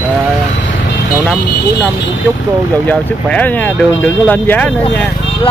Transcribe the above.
Đầu năm cuối năm cũng chúc cô dồi dào sức khỏe nha, đường đừng có lên giá nữa nha.